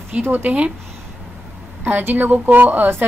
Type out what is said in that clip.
मुफीद होते हैं। जिन लोगों को